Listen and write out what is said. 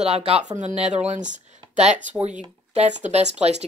That I've got from the Netherlands. That's the best place to